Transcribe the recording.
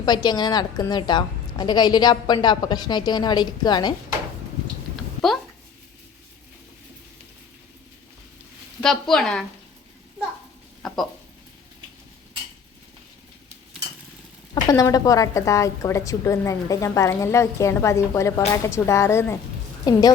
പറ്റി അങ്ങനെ നടക്കുന്നു കേട്ടോ. അവന്റെ കയ്യിലൊരു അപ്പുണ്ട്, അപ്പ കഷ്ണമായിട്ട് അങ്ങനെ അവിടെ ഇരിക്കുകയാണ്. അപ്പോൾ കപ്പുവാണോ? അപ്പോൾ അപ്പം നമ്മുടെ പൊറോട്ട ദാ ഇവിടെ ചുടുന്നുണ്ട്. ഞാൻ പറഞ്ഞല്ലോ ഒക്കെയാണ് പതിവ് പോലെ പൊറോട്ട ചുടാറെന്ന്. എന്റെ.